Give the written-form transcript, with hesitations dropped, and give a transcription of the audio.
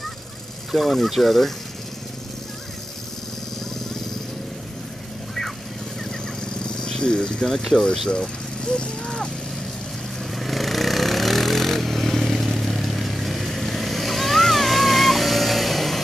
Killing each other. She is gonna kill herself.